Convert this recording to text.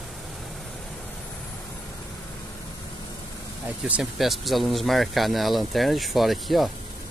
Aqui eu sempre peço para os alunos marcar, né, a lanterna de fora aqui, ó.